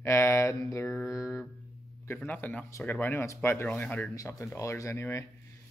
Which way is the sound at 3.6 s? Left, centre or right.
Left.